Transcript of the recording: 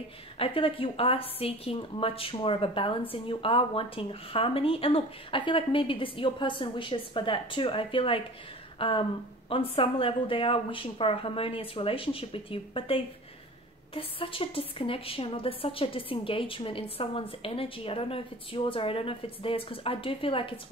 I feel like you are seeking much more of a balance and you are wanting harmony. And look, I feel like maybe your person wishes for that too. I feel like on some level they are wishing for a harmonious relationship with you, but there's such a disconnection or there's such a disengagement in someone's energy. I don't know if it's yours or I don't know if it's theirs, because I do feel like it's